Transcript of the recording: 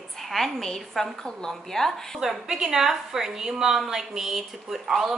It's handmade from Colombia. They're big enough for a new mom like me to put all of